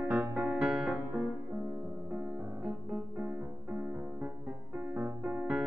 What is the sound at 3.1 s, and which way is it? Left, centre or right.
Music, right.